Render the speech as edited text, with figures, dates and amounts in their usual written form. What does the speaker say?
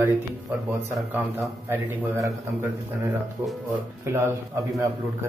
रही थी और बहुत सारा काम था, एडिटिंग वगैरह ख़त्म कर दी थी मैंने रात को। और फिलहाल अभी मैं अपलोड कर